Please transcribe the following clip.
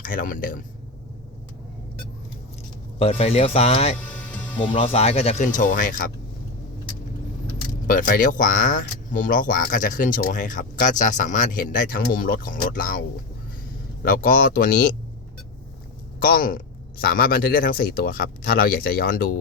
ให้เราเหมือนเดิม เปิดไฟเลี้ยวซ้าย มุมล้อซ้ายก็จะขึ้นโชว์ให้ครับ เปิดไฟเลี้ยวขวา มุมล้อขวาก็จะขึ้นโชว์ให้ครับ ก็จะสามารถเห็นได้ทั้งมุมรถของรถเรา แล้วก็ตัวนี้ กล้องสามารถบันทึกได้ทั้ง 4 ตัวครับ ถ้าเราอยากจะย้อนดู